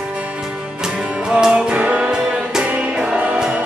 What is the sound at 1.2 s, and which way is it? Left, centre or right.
Music, centre.